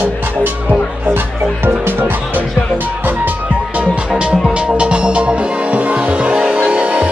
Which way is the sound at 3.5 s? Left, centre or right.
Right.